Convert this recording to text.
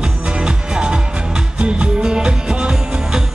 ที่อยู่เป็นคน